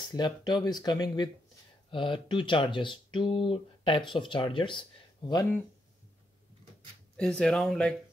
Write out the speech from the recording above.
Laptop is coming with two chargers, two types of chargers. One is around like